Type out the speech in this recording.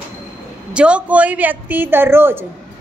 જો કોઈ વ્યક્તિ દરરોજ